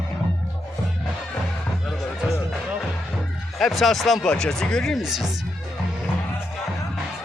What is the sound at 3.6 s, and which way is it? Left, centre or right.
Speech, centre.